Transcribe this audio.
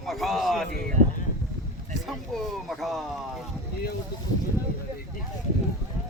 Mahadeva Shambho Maha.